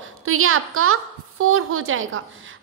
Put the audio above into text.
तो ये आपका 4 हो जाएगा।